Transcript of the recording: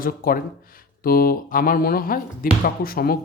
করেন। তো আমার মনে হয় দীপ কাকুর সমগ্র।